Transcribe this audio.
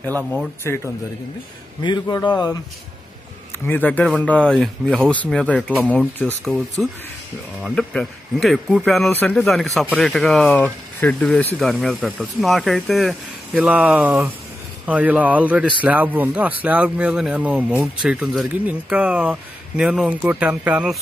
ఇలా మౌంట్ చేయటం జరిగింది. మీరు కూడా మీ దగ్గర ఉన్న మీ హౌస్ మీద ఇట్లా మౌంట్ చేసుకోవచ్చు. అంటే ఇంకా ఎక్కువ ప్యానల్స్ అంటే దానికి సపరేట్గా షెడ్ వేసి దాని మీద పెట్టవచ్చు. నాకైతే ఇలా ఆల్రెడీ స్లాబ్ ఉంది, ఆ స్లాబ్ మీద నేను మౌంట్ చేయటం జరిగింది. ఇంకా నేను ఇంకో 10 ప్యానల్స్.